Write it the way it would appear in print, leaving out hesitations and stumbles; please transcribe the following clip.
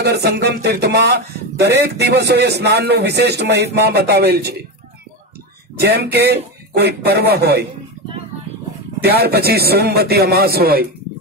સંગમ તીર્થમાં દરેક દિવસોએ સ્નાનનું વિશેષ મહિમા બતાવેલ છે. જેમ કે કોઈ પર્વ હોય, ત્યાર પછી સોમવતી અમાસ હોય.